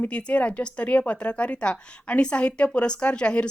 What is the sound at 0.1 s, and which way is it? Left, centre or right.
A woman's voice, left.